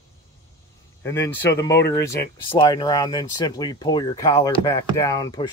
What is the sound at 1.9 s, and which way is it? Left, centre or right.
Speech, centre.